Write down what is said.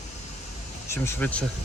Чим швидше.